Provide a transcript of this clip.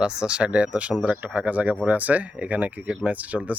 রাস্তার সাইডে এত সুন্দর একটা ফাঁকা জায়গা পড়ে আছে, এখানে ক্রিকেট ম্যাচ চলতেছে।